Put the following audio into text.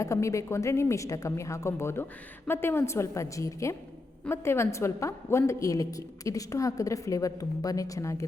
ಕಮ್ಮಿ ಬೇಕು ಅಂದರೆ ನಿಮ್ಮ ಇಷ್ಟ, ಕಮ್ಮಿ ಹಾಕೊಬೋದು. ಮತ್ತು ಒಂದು ಸ್ವಲ್ಪ ಜೀರಿಗೆ, ಮತ್ತು ಒಂದು ಸ್ವಲ್ಪ ಒಂದು ಏಲಕ್ಕಿ, ಇದಿಷ್ಟು ಹಾಕಿದ್ರೆ ಫ್ಲೇವರ್ ತುಂಬಾ ಚೆನ್ನಾಗಿರುತ್ತೆ.